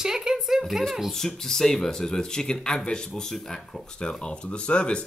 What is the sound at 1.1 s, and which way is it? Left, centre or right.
Speech, centre.